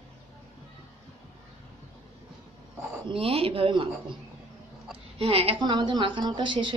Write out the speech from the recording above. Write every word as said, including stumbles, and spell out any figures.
নিয়ে এভাবে মাখবো। হ্যাঁ, এখন আমাদের মাখানোটা শেষ।